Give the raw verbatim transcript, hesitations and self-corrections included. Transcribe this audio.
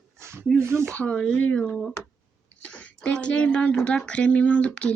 Yüzüm parlıyor. Bekleyin, ben dudak kremimi alıp geliyorum.